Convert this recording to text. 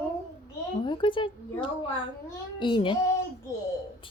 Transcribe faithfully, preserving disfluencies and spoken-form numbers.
어이구 잘. 여왕님 E는? 세 개.